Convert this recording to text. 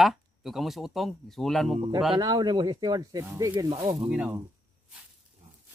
Ha? To kamo sa utong, isulan mo kural. Pero tanaw nimo stewardship di gid mao. Mo gina oh.